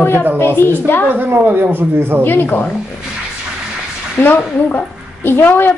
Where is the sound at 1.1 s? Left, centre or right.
Right.